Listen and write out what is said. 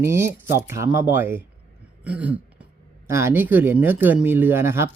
นี้สอบถามมาบ่อย นี่คือเหรียญเนื้อเกินมีเรือนะครับ